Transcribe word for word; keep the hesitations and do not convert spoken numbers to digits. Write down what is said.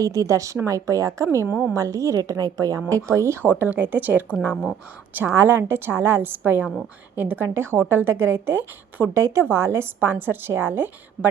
ఇది దర్శనం అయిపోయాక మేము మళ్ళీ రిటర్న్ అయిపోయాము. అయిపోయి హోటల్కి అయితే చేరుకున్నాము. చాలా అంటే చాలా అలసిపోయాము. ఎందుకంటే హోటల్ దగ్గర అయితే ఫుడ్ అయితే వాళ్ళే స్పాన్సర్ చేయాలి. బట్.